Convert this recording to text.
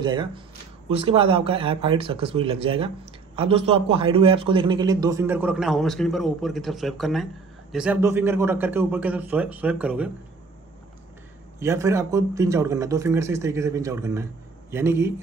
जाएगा। उसके बाद आपका app hide successfully लग जाएगा। अब दोस्तों आपको हाइड हुए ऐप्स को देखने के लिए दो फिंगर को रखना है होम स्क्रीन पर, ऊपर की तरफ स्वाइप करना है। जैसे आप दो फिंगर को रख करके ऊपर की तरफ स्वाइप करोगे, या फिर आपको पिंच आउट करना है, दो फिंगर से इस तरीके से पिंच आउट करना है, यानी कि।